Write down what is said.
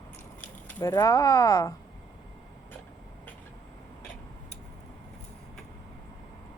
Bra.